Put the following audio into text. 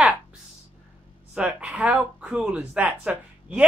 Apps. So how cool is that? So yeah.